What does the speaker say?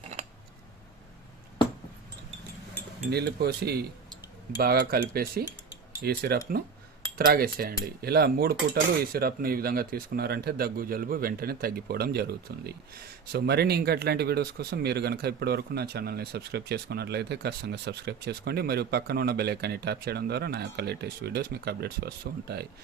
నీళ్ళు పోసి బాగా కలిపేసి ఈ సిరప్ను త్రాగేసేయండి. ఇలా 3 పూటలు ఈ సిరప్ను ఈ విధంగా తీసుకున్నారంటే దగ్గు జలుబు వెంటనే తగ్గిపోవడం జరుగుతుంది. సో మరిన్ని ఇంకా అట్లాంటి వీడియోస్ కోసం మీరు కనుక ఇప్పటివరకు నా ఛానల్ని సబ్స్క్రైబ్ చేసుకున్నట్లయితే ఖచ్చితంగా సబ్స్క్రైబ్ చేసుకోండి. మరియు పక్కన ఉన్న బెల్ ఐకాన్ని ట్యాప్ చేయడం ద్వారా నా యొక్క లేటెస్ట్ వీడియోస్ మీకు అప్డేట్స్ వస్తూ ఉంటాయి.